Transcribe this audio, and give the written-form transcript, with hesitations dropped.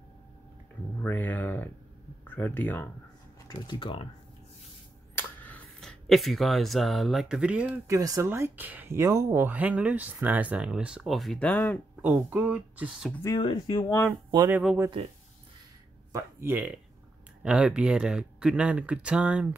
Rare Druddigon. If you guys like the video, give us a like, yo, or hang loose. Nah, it's not hang loose. Or if you don't, all good. Just view it if you want, whatever with it. But yeah, I hope you had a good night, a good time.